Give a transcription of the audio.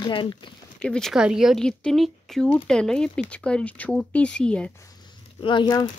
बहन की पिचकारी है और ये इतनी क्यूट है ना, ये पिचकारी छोटी सी है। और यहाँ।